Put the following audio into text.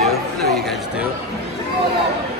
I know you guys do.